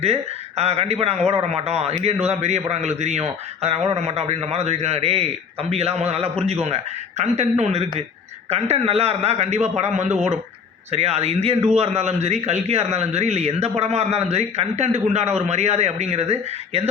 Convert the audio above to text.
கண்டிப்பாக நாங்கள் ஓட விட மாட்டோம், இந்தியன் 2 தான் பெரிய படம் எங்களுக்கு தெரியும், அதை நாங்கள் ஓட விட மாட்டோம் அப்படின்ற மாதிரி சொல்லிட்டு இருக்காங்க. டேய் தம்பிகளாக முதல்ல நல்லா புரிஞ்சுக்கோங்க, கண்டென்ட்னு ஒன்று இருக்குது. கண்டென்ட் நல்லா இருந்தால் கண்டிப்பாக படம் வந்து ஓடும், சரியா? அது இந்தியன் 2வாக இருந்தாலும் சரி, கல்கியாக இருந்தாலும் சரி, இல்லை எந்த படமாக இருந்தாலும் சரி, கண்டென்ட்டுக்கு உண்டான ஒரு மரியாதை அப்படிங்கிறது எந்த